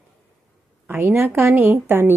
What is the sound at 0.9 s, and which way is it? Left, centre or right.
Speech, right.